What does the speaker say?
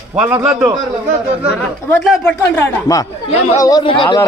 వాళ్ళు వదలొద్దు. వదిలే పట్టుకొని రాడా. మా. ఆధార్.